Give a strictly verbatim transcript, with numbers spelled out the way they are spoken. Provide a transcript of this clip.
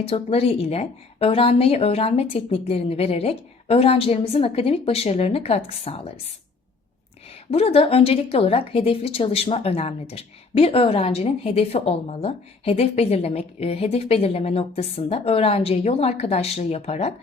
Metotları ile öğrenmeyi öğrenme tekniklerini vererek öğrencilerimizin akademik başarılarına katkı sağlarız. Burada öncelikli olarak hedefli çalışma önemlidir. Bir öğrencinin hedefi olmalı. Hedef belirlemek, hedef belirleme noktasında öğrenciye yol arkadaşlığı yaparak.